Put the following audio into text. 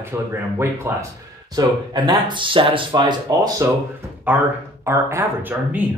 kilogram weight class. So, and that satisfies also our average, our mean.